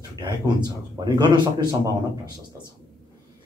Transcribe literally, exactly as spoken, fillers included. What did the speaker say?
छुट्याएको हुन्छ भने गर्न सक्ने सम्भावना प्रशस्त छ।